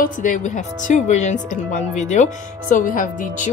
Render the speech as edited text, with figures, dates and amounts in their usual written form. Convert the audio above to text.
Today we have two versions in one video. So we have the